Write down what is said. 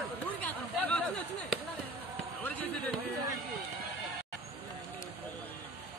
ఎవరు చేసేది?